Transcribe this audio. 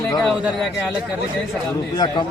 उधर जाके अलग करने का। रुपया कम।